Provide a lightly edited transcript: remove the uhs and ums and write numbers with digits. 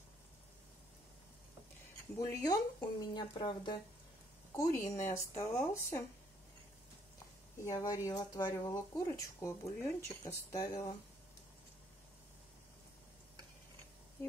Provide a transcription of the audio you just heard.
Бульон у меня, правда, куриный оставался. Я варила, отваривала курочку, а бульончик оставила. И